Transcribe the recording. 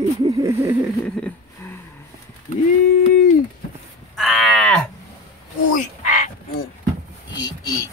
Ah! Uy! Ah!